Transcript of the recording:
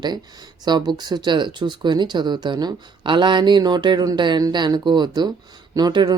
So ఆ books చూసుకొని చదువుతాను. అలా అని నోటెడ్ ఉంటాయంటే అనుకోవద్దు. నోటెడ్.